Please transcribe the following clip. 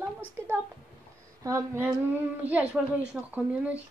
Was geht ab? Ja, ich wollte euch noch Community.